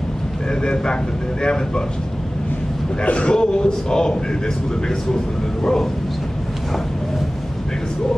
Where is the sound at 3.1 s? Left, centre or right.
Left.